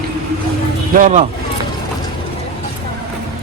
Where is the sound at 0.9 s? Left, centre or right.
Right.